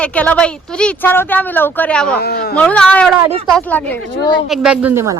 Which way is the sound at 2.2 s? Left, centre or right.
Left.